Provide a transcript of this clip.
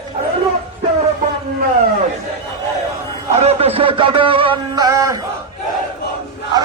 রক্তের বন্যা, আরে দেশে যাবে অন্যায়।